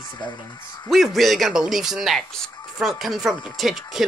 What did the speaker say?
Of evidence. We really gonna believe something that's coming from a potential killer?